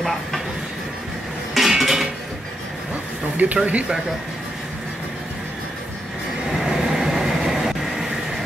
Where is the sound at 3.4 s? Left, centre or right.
Right.